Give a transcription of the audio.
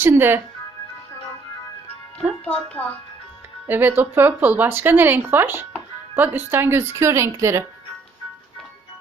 İçinde. Tamam. Purple. Evet, o purple. Başka ne renk var? Bak, üstten gözüküyor renkleri.